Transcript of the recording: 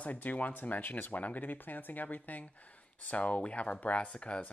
I do want to mention is when I'm going to be planting everything. So we have our brassicas.